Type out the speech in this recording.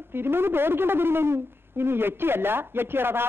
തിരുമേനി പേടിക്കണ്ട തിരുമേനി, ഇനി യക്ഷിയല്ല, യക്ഷിയുടെ.